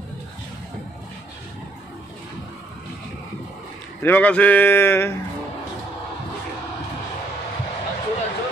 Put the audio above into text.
Terima kasih.